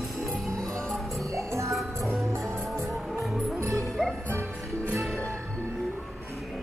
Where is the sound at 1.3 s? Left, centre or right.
Right.